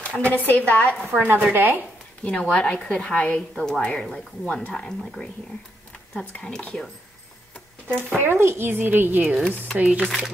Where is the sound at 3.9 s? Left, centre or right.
Centre.